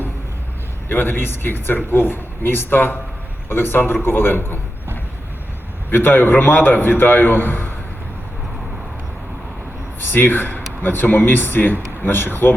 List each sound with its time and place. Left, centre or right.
0.9 s speech: left
5.9 s speech: left
10.0 s speech: left